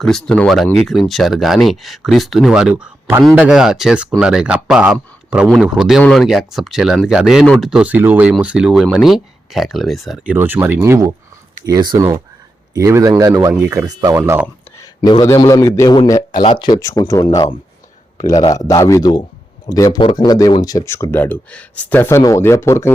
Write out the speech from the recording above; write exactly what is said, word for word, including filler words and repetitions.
క్రీస్తును వారు అంగీకరించారు. కానీ క్రీస్తుని వారు పండగ చేసుకున్నారే తప్ప ప్రభువుని హృదయంలోనికి యాక్సెప్ట్ చేయలేదు. అందుకే అదే నోటితో సిలువ వేయము, సిలువ వేయమని కేకలు వేశారు. ఈరోజు మరి నీవు యేసును ఏ విధంగా నువ్వు అంగీకరిస్తా ఉన్నావు? నీ హృదయంలోనికి దేవుణ్ణి ఎలా చేర్చుకుంటూ ఉన్నావు? ప్రియులారా, దావీదు హృదయపూర్వకంగా దేవుణ్ణి చేర్చుకున్నాడు. స్టెఫెను హృదయపూర్వకంగా.